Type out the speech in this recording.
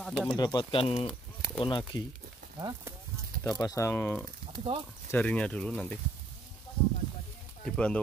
Untuk mendapatkan unagi, kita pasang jaringnya dulu, nanti dibantu